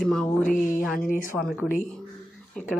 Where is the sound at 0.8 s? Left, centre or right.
Centre.